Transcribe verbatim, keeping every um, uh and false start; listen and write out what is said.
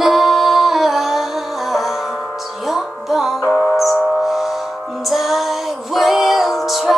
Your bones, and I will try.